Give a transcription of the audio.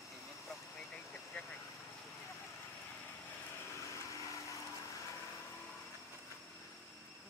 គេមានប្រុសក្មេងនៅចិត្តចឹងហើយ។